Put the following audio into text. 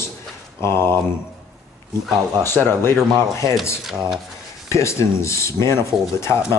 A set of later model heads, pistons, manifold, the top mount.